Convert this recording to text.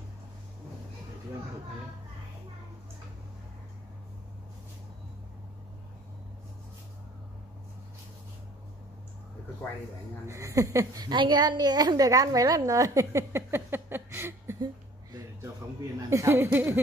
Để chú ăn thử thế. Cứ quay đi để anh ăn. Anh cứ ăn đi, em được ăn mấy lần rồi. Để cho phóng viên ăn xong.